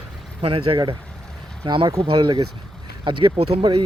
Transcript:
মানে জায়গাটা আমার খুব ভালো লেগেছে। আজকে প্রথমবার এই।